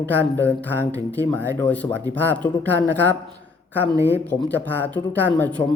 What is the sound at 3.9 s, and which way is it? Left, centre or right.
Speech, centre.